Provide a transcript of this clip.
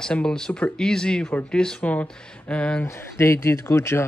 Assemble super easy for this one, and they did good job.